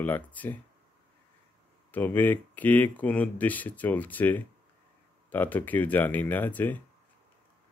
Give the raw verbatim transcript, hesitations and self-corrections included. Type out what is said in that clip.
লাগছে। তবে কে কোন উদ্দেশ্যে চলছে তা তো কেউ জানি না যে।